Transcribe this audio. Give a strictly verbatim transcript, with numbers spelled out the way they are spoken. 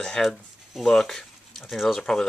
The head look, I think those are probably